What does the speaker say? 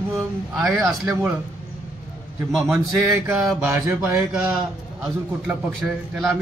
आहे असल्यामुळं ते मनसे आहे का भाजप आहे का अजून कुठला पक्ष आहे त्याला आम्ही.